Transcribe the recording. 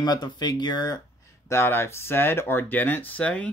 Of the figure that I've said or didn't say.